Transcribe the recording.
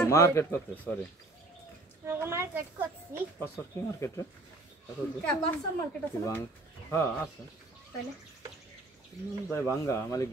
Market করতে, sorry. Market করছি। পাঁচশো কি মার্কেট? পাঁচশো মার্কেট আছে। হ্যাঁ আছে। তাইলে ভাই ভাঙ্গা মালিক।